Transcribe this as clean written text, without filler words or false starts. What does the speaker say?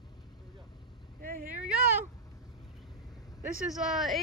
Okay, here we go. This is